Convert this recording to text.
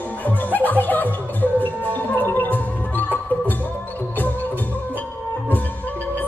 ฉันบอกให้หยุด